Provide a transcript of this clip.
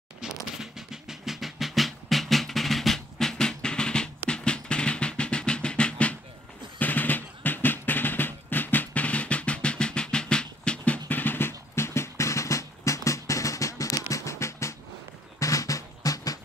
(no speech)